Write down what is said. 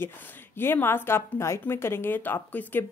ये मास्क आप नाइट में करेंगे तो आपको इसके